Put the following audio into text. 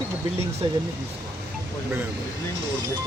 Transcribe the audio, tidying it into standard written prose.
Buildings అవన్నీ తీసుకోవాలి.